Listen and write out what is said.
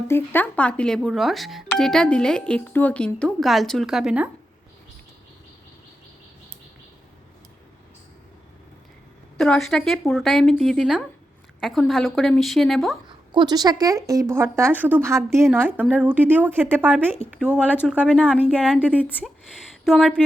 অর্ধেকটা পাতিলেবুর রস, যেটা দিলে একটুও কিন্তু গাল চুলকাবে না। তো রসটাকে পুরোটাই আমি দিয়ে দিলাম। এখন ভালো করে মিশিয়ে নেব। কচু শাকের এই ভর্তা শুধু ভাত দিয়ে নয়, তোমরা রুটি দিয়েও খেতে পারবে, একটুও গলা চুলকাবে না, আমি গ্যারান্টি দিচ্ছি। তো আমার প্রিয়।